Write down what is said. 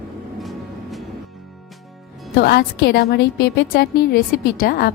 তো আজকের আমার এই পেঁপের চাটনির রেসিপিটা।